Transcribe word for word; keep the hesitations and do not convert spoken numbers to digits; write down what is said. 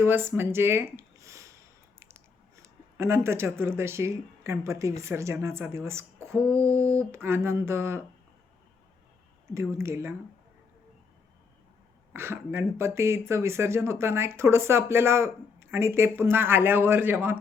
दिवस म्हणजे अनंत चतुर्दशी, गणपती विसर्जनाचा दिवस खूप आनंद देऊन गेला. गणपतीचं विसर्जन होताना एक थोडंसं आपल्याला आणि ते पुन्हा आल्यावर जेव्हा.